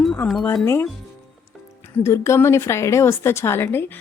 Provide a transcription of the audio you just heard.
అమ్మవారిని దుర్గమ్మని ఫ్రైడే వస్తే చాలండి.